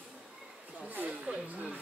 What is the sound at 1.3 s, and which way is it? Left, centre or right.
Speech, right.